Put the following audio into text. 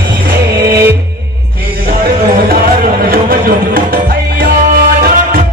રે.